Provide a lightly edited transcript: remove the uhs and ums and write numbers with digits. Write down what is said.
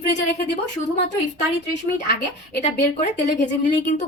ফ্রিজে রেখে দিব। শুধুমাত্র ইফতারি 30 মিনিট আগে এটা বের করে তেলে ভেজে নিলেই কিন্তু